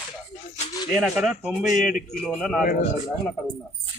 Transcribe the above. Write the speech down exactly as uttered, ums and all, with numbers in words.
నేను అక్కడ తొంభై ఏడు కిలోల నాలుగు వందల గ్రాములు అక్కడ ఉన్నా.